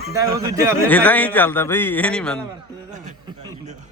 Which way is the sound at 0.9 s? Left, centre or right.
Centre.